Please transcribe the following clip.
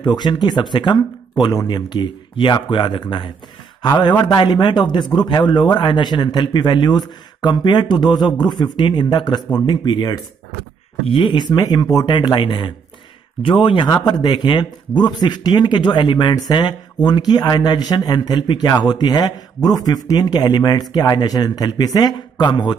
Oxygen की, सबसे कम polonium की। ये आपको याद रखना है। However, the element of this group have lower ionization enthalpy values compared to those of group 15 in the corresponding periods. ये इसमें इंपॉर्टेंट लाइन है। जो यहां पर देखें ग्रुप 16 के जो एलिमेंट्स हैं उनकी आयनाइजेशन एंथैल्पी क्या होती है, ग्रुप 15 के एलिमेंट्स के आयनाइजेशन एंथैल्पी से कम होती।